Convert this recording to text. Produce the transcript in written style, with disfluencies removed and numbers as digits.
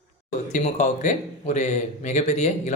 திமுகவுக்கு ஒரு மிகப்பெரிய.